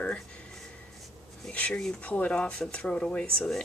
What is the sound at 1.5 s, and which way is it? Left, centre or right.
Speech, centre.